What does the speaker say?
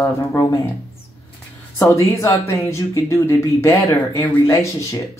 And romance. So these are things you can do to be better in relationships.